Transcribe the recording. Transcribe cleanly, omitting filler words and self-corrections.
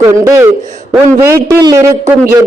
கொண்டு உன் வீட்டில் இருக்கும்.